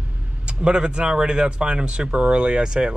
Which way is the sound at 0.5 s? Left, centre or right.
Right.